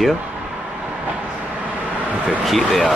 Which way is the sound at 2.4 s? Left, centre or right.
Centre.